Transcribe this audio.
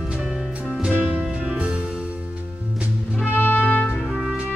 (no speech)